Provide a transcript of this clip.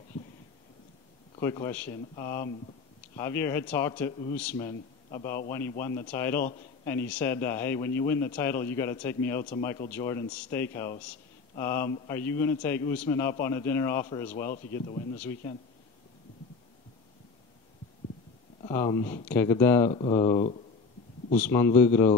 Quick question. Javier had talked to Usman about when he won the title, and he said, "Hey, when you win the title, you got to take me out to Michael Jordan's steakhouse." Are you going to take Usman up on a dinner offer as well if you get the win this weekend? Когда Усман выиграл.